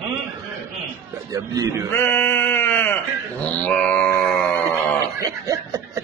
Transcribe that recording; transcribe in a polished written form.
That you bleed.